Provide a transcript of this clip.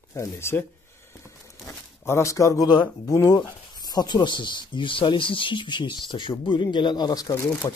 Her neyse. Aras Kargo'da bunu faturasız, irsalesiz, hiçbir şeysiz taşıyor. Buyurun gelen Aras Kargo'nun paketi.